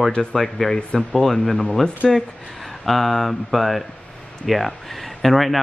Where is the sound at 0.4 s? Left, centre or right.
Centre.